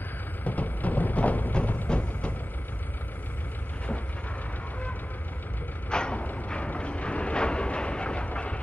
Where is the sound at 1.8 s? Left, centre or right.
Left.